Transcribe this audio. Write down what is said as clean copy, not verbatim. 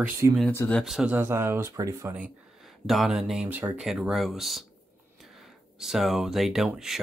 First few minutes of the episodes, I thought it was pretty funny. Donna names her kid Rose. So they don't show.